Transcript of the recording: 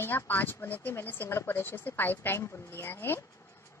यहाँ 5 बुने थे, मैंने सिंगल क्रोशिया से 5 टाइम बुन लिया है।